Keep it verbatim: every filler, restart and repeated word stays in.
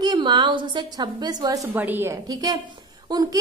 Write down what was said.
की माँ उससे छब्बीस वर्ष बड़ी है, ठीक है। उनकी।